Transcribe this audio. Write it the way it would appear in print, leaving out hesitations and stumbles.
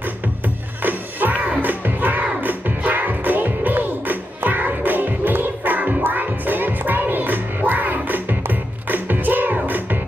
Count, count, count with me. Count with me from 1 to 20. 1, 2.